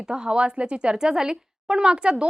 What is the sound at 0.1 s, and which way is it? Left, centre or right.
A woman's voice, centre.